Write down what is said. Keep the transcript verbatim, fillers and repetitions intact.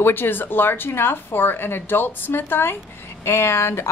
which is large enough for an adult smithi, and